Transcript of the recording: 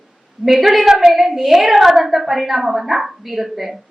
ಮೆದುಳಿನ ಮೇಲೆ ನೇರವಾದಂತ ಪರಿಣಾಮವನ್ನ ಬೀರುತ್ತೆ.